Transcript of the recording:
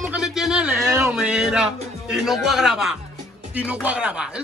Que me tiene Leo, mira. Y no voy a grabar. Y no voy a grabar.